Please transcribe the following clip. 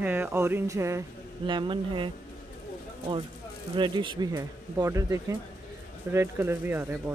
है, ऑरेंज है, लेमन है और रेडिश भी है। बॉर्डर देखें, रेड कलर भी आ रहा है।